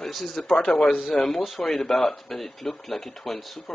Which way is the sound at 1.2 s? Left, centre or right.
Centre.